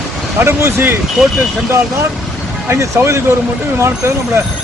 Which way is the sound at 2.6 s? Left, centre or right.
Right.